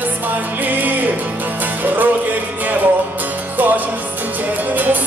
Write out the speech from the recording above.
Смогли. Руки к небу, хочешь взлететь, но не.